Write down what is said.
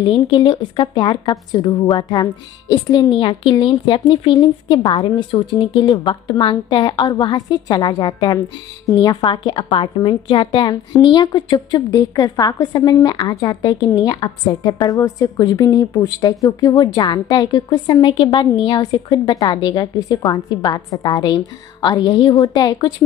लेन के लिए उसका प्यार कब शुरू हुआ था। इसलिए निया किलेन से अपनी फीलिंग्स के बारे में सोचने के लिए वक्त मांगता है और वहाँ से चला जाता है। निया फा के अपार्टमेंट जाता है। निया को चुप चुप देखकर फा को समझ में आ जाता है कि निया अपसेट है, पर वो उससे कुछ भी नहीं पूछता है क्योंकि वो जानता है कि कुछ समय के बाद निया उसे खुद बता देगा कि उसे कौन सी बात सता रही। और यही होता है। कुछ।